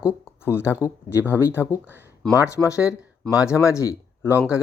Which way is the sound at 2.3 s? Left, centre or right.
Left.